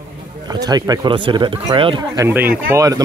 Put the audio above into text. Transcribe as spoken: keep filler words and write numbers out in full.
I take back what I said about the crowd and being quiet at the